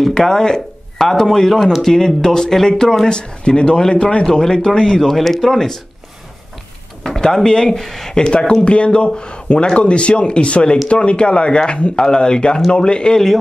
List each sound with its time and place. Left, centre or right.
0.1 s speech: centre
1.6 s speech: centre
1.9 s speech: centre
3.2 s speech: left; by 5.8 s centre
7.0 s speech: centre
8.2 s speech: left